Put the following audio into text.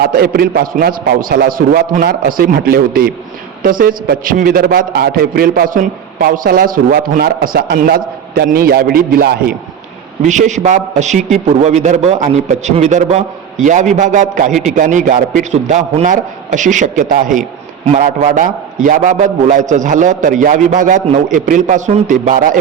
7 एप्रिलपासूनच पावसाला सुरुवात होणार असे म्हटले होते. तसेच पश्चिम विदर्भात 8 एप्रिलपासून पावसाला सुरुवात होणार असा अंदाज त्यांनी यावेळी दिला आहे. विशेष बाब अशी की पूर्व विदर्भ आणि पश्चिम विदर्भ या विभागात काही ठिकाणी गारपीट सुद्धा होणार अशी शक्यता आहे. मराठवाडा याबाबत बोलायचं झालं तर या विभागात 9 एप्रिलपासून ते 12.